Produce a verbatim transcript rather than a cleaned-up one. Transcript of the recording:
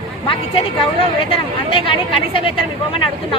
మాకు ఇచ్చేది గౌరవ వేతనం, అంతేగాని కనీస వేతనం ఇవ్వమని అడుగుతున్నాం.